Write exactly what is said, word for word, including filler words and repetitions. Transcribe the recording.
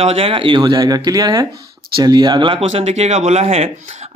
हो जाएगा? ए हो जाएगा। क्लियर है। चलिए अगला क्वेश्चन देखिएगा, बोला है।